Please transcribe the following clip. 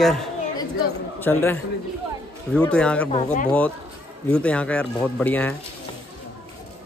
यार चल रहे हैं। व्यू तो यहाँ का यार बहुत बढ़िया है।